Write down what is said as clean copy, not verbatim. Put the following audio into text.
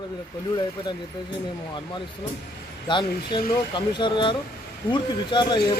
వీళ్ళ కొల్లుడు అయిపోయిందని చెప్పేసి మేము అనుమానిస్తున్నాం. దాని విషయంలో కమిషనర్ గారు పూర్తి విచారణ.